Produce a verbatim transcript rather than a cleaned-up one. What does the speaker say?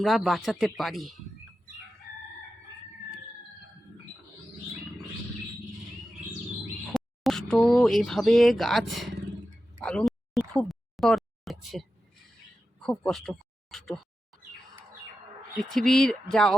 আমরা বাঁচাতে পারি। খুব কষ্ট, এইভাবে গাছ পালন খুব হচ্ছে, খুব কষ্ট কষ্ট। পৃথিবীর যা।